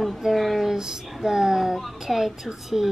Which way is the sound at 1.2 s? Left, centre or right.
Centre.